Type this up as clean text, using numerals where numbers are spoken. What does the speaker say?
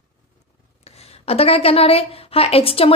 आता काय करणार आहे? हा एक्सच्या.